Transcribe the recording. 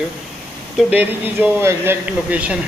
तो डेयरी की जो एग्जैक्ट लोकेशन।